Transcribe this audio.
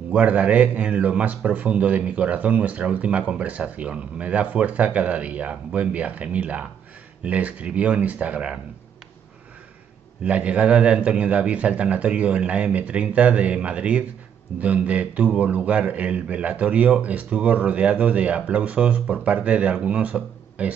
Guardaré en lo más profundo de mi corazón nuestra última conversación. Me da fuerza cada día. Buen viaje, Mila, le escribió en Instagram. La llegada de Antonio David al tanatorio en la M30 de Madrid, donde tuvo lugar el velatorio, estuvo rodeado de aplausos por parte de algunos.